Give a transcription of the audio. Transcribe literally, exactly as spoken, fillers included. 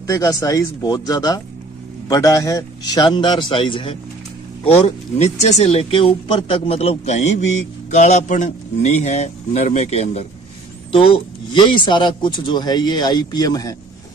पत्ते का साइज बहुत ज्यादा बड़ा है, शानदार साइज है और नीचे से लेके ऊपर तक मतलब कहीं भी कालापन नहीं है नरमे के अंदर। तो यही सारा कुछ जो है ये I P M है।